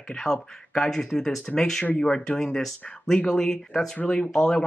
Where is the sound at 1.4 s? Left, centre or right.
Left.